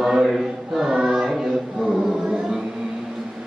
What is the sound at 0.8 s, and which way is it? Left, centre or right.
Choir, right.